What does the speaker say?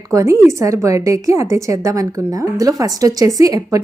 పెట్టుకొని ఈసారి బర్త్డేకి అదే చేద్దాం అనుకున్నా. అందులో ఫస్ట్ వచ్చేసి ఎప్పటి